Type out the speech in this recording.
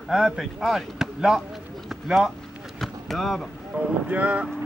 Impec. Allez, là, là, là-bas. On roule bien.